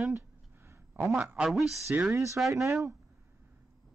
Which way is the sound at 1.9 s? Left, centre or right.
Right.